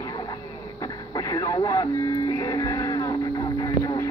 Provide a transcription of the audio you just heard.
But you know what? He ain't man enough to go.